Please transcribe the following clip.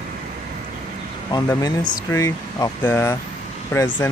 On the ministry of the present.